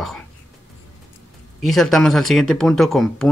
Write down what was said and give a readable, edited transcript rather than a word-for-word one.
Y saltamos al siguiente punto con